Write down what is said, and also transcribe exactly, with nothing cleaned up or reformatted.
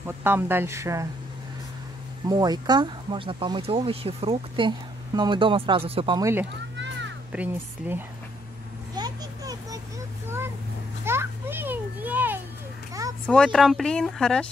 Вот там дальше мойка. Можно помыть овощи, фрукты. Но мы дома сразу все помыли, принесли. Я теперь хочу свой трамплин, хорошо.